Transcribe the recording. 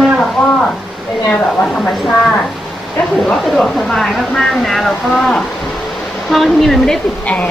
แล้วก็เป็นแนวแบบว่าธรรมชาติ ก็ถือว่าสะดวกสบายมากๆนะ แล้วก็ ห้องที่นี่มันไม่ได้ติดแอ